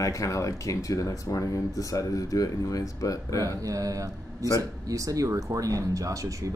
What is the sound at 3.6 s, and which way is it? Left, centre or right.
Speech, right.